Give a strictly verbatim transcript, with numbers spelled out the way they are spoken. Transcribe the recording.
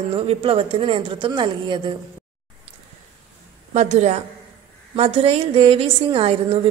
വിപ്ലവത്തിന് നേതൃത്വം നൽകിയത്. മഥുര. മഥുരയിൽ ദേവി സിംഗ് ആയിരുന്നു.